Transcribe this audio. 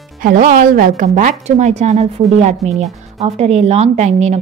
Hello all, welcome back to my channel Foodie Artmania. After a long time నేను.